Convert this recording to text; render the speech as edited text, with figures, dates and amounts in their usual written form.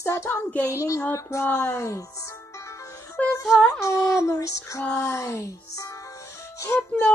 Set on gaining her prize with her amorous cries.